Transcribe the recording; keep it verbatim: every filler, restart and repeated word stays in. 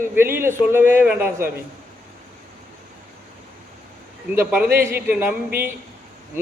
வெளியில் சொல்லவே வேண்டாம் சாமி. இந்த பரதேசிட்ட நம்பி.